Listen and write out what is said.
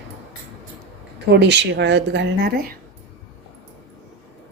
थोडीशी हळद घालणार आहे.